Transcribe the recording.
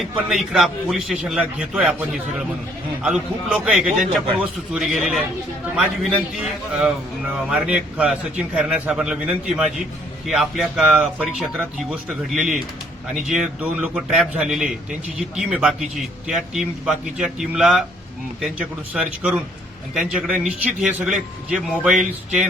पण नाही इकडं पोलीस स्टेशनला घेतोय आपण हे सगळं म्हणून. अजून खूप लोक आहे की ज्यांच्या पण वस्तू चोरी गेलेल्या आहेत. तर माझी विनंती माननीय सचिन खैरनार साहेबांना विनंती आहे माझी की आपल्या परिक्षेत्रात ही गोष्ट घडलेली आहे आणि जे दोन लोक ट्रॅप झालेले आहे, त्यांची जी टीम आहे बाकीची, त्या टीम बाकीच्या टीमला त्यांच्याकडून सर्च करून आणि त्यांच्याकडे निश्चित हे सगळे जे मोबाईल चेन.